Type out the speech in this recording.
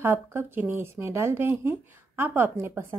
Half cup चीनी इसमें डाल रहे हैं। आप अपने पसंद।